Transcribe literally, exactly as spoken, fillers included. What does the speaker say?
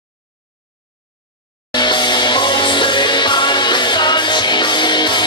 Monster in my Versace.